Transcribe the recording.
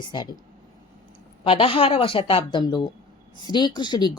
చేశాడు. 16వ శతాబ్దంలో శ్రీకృష్ణుడి.